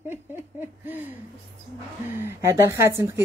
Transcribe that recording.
هذا الخاتم.